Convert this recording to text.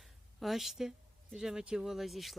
Бачите, вже матіола зійшла.